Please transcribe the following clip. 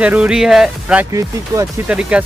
ज़रूरी है प्रकृति को अच्छी तरीक़ा।